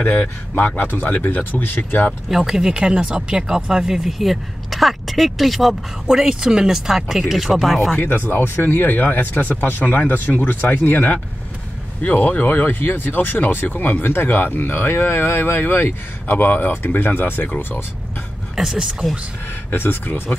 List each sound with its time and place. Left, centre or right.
0.1 s speech: left
0.8 s speech: left
2.2 s speech: centre
4.2 s speech: centre
8.0 s speech: left
18.6 s speech: centre
19.7 s speech: left